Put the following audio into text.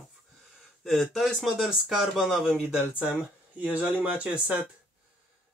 To jest model z karbonowym widelcem. Jeżeli macie set